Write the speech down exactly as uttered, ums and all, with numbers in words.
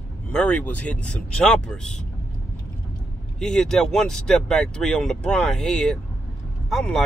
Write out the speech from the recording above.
Murray was hitting some jumpers. He hit that one step back three on LeBron head. I'm like,